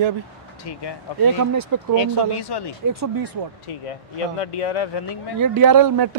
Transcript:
अभी। ठीक है। एक हमने इस पे क्रोम डाला 120 वाली, 120 वाट। ठीक है। ये अपना DRL running में, ये DRL.